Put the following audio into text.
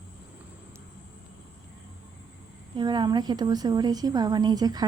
এবার আমরা খেতে বসে পড়েছি, বাবা নিজে।